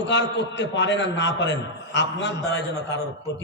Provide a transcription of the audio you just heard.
উপকার করতে পারেন আর না পারেন, আপনার দ্বারা যেন কারোর ক্ষতি।